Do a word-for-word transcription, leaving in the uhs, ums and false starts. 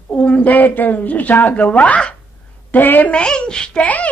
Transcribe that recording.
Und der dann sagen, was? Der Mensch, der?